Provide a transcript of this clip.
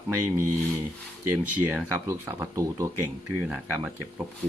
ไม่มีเจมส์เชียร์นะครับลูกสาวประตูตัวเก่งที่มีปัญหาการบาดเจ็บรบก